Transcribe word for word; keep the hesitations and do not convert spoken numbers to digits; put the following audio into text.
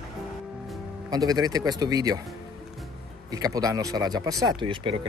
Quando vedrete questo video il Capodanno sarà già passato, io spero che